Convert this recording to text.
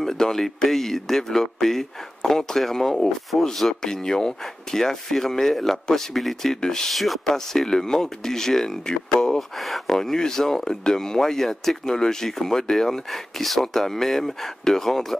Dans les pays développés, contrairement aux fausses opinions qui affirmaient la possibilité de surpasser le manque d'hygiène du porc en usant de moyens technologiques modernes qui sont à même de rendre.